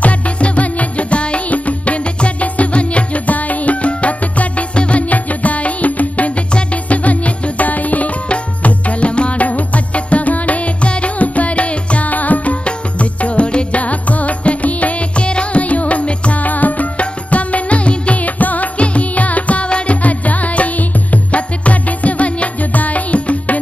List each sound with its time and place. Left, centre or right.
0.0 s music: left
12.1 s music: left